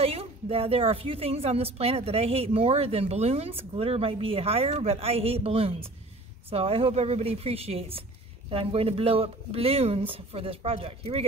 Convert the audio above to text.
You that there are a few things on this planet that I hate more than balloons. Glitter might be higher, but I hate balloons. So I hope everybody appreciates that I'm going to blow up balloons for this project. Here we go.